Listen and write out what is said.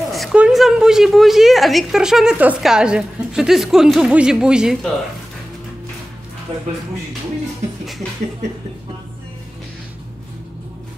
Скунсом бузі-бузі, а Віктор що на то скаже? Що ти скунсу бузі-бузі? Так. Так без бузі-бузі.